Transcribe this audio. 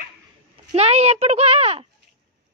ନାଇଁ, ଏପଟକୁ ଆ।